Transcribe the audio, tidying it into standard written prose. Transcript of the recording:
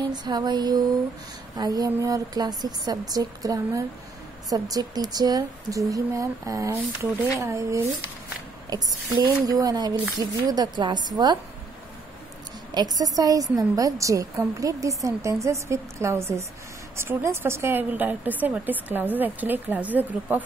How are you? I am your classic subject grammar subject teacher Juhi ma'am, and today I will explain you and I will give you the classwork. Exercise number J. Complete these sentences with clauses. Students, firstly I will like to say what is clauses. Actually, clause is a group of